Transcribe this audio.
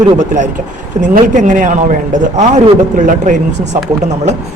രൂപത്തിലായിരിക്കാം. നിങ്ങൾക്ക് എങ്ങനെയാണോ വേണ്ടത് ആ രൂപത്തിലുള്ള ട്രെയിനിങ്സും സപ്പോർട്ടും നമ്മൾ